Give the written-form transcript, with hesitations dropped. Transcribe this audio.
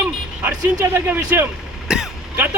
హర్షించదగ్గ విషయం. గత